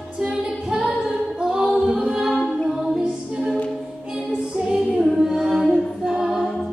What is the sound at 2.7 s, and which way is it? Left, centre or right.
Music, centre.